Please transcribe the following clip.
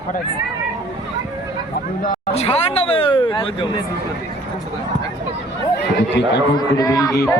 সেক্ষেত্রে কাটুন করে বেরিয়ে।